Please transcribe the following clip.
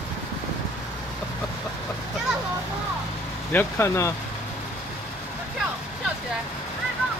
跳到什么时候？你要看啊。跳起来。